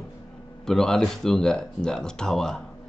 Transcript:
Beno Alif itu nggak ketawa.